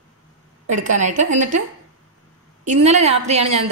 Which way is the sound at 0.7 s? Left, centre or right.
Right.